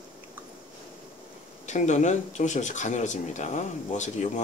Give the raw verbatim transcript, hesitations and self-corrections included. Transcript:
Tendon은 조금씩 조금씩 가늘어집니다. Muscle이 요만.